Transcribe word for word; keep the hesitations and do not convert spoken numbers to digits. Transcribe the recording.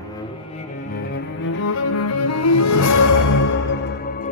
(no speech)